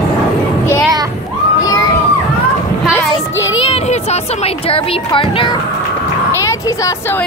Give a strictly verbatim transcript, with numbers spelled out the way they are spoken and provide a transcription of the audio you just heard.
Yeah. Hi. This is Gideon, who's also my derby partner, and he's also